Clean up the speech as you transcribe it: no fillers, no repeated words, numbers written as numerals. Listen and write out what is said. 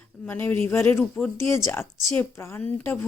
মানে রিভারের উপর দিয়ে যাচ্ছে, প্রাণটা।